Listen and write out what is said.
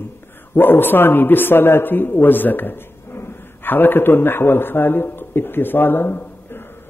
وأوصاني بالصلاة والزكاة. حركة نحو الخالق اتصالا.